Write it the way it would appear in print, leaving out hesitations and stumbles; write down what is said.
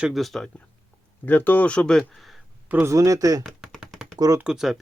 Достатньо. Для того, щоб прозвонити коротку цепь.